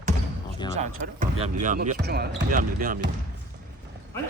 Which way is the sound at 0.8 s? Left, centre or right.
Right.